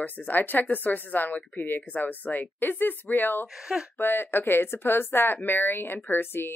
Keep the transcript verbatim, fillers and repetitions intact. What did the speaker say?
Sources. I checked the sources on Wikipedia because I was like, is this real? But okay, it's supposed that Mary and Percy